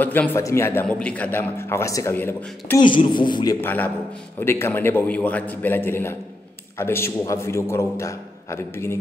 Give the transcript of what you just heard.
Haute Fatimi y'a da mobili ka d'a ma, aw ka se ka yɛlɛ bɔ. Toujours vous voulez pas là bɔ. O de kama ne b'aw ye wagati bɛɛ lajɛlen na, a bɛ Siko ka vidéo kɔrɔw ta, a bɛ bigini.